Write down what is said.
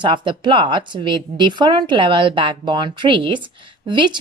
Of the plots with different level backbone trees, which